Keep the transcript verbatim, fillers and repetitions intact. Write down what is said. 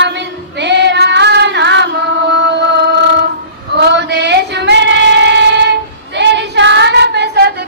तेरा नाम हो। ओ देश मेरे तेरी शान पे।